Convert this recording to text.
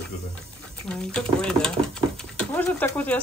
Ну, не такое, да. Можно так вот и.